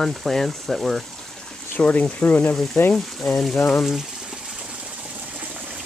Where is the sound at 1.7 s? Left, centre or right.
Left.